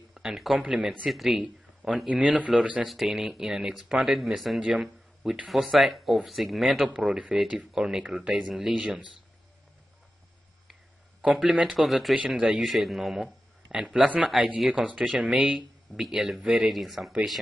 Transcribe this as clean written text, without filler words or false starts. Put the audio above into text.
And complement C3 on immunofluorescence staining in an expanded mesangium with foci of segmental proliferative or necrotizing lesions. Complement concentrations are usually normal, and plasma IgA concentration may be elevated in some patients.